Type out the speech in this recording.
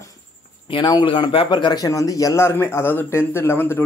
ஏன்னா உங்களுக்கான paper correction வந்து எல்லாருக்குமே, அதாவது 10th 11th.